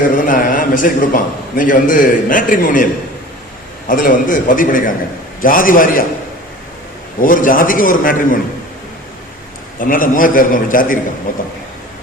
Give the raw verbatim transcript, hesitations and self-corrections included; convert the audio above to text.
Message கொடுப்பான். நீங்கள் வந்து மேட்ரிமோனியல் அதில் வந்து பதிவு பண்ணிக்காங்க. ஜாதி வாரியா ஒவ்வொரு ஜாதிக்கும் ஒரு மேட்ரிமோனி. தமிழ்நாட்டில் மூவாயிரத்தி இரநூறு ஜாதி இருக்கான் மொத்தம்.